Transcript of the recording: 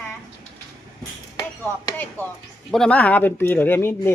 ไส้กรอก ไส้กรอก บ่ได้มาหาเป็นปีแล้วเด้ มีเล